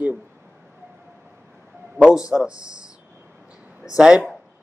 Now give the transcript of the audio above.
કેવું? બહુ સરસ સાહેબ.